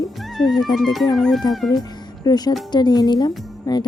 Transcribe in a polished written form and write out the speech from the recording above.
তো সেখান থেকে আমাদের ঠাকুরের প্রসাদটা নিয়ে নিলাম, মানে।